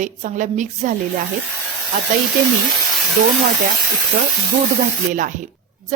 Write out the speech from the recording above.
चांगल्या मिक्स झालेल्या आहेत. आता इथे मी 2 वाट्या इतकं दूध घातलेलं आहे. जर